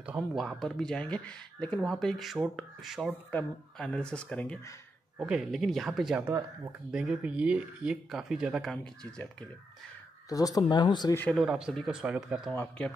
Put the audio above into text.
तो हम वहाँ पर भी जाएंगे, लेकिन वहाँ पे एक short term analysis करेंगे। ओके, लेकिन यहाँ पे ज़्यादा वक्त देंगे क्योंकि ये काफ़ी ज़्यादा काम की चीज़ है आपके लिए। तो दोस्तों मैं हूँ श्रीशैल और आप सभी का स्वागत करता हूँ आपके।